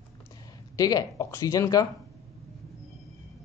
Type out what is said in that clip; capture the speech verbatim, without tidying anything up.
ठीक है, ऑक्सीजन का।